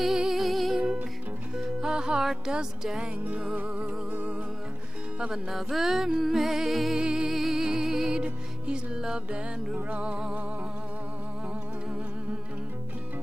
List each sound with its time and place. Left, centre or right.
0.0 s music: centre
1.6 s music: centre
3.3 s music: right
5.3 s music: centre
7.0 s music: centre
9.8 s music: right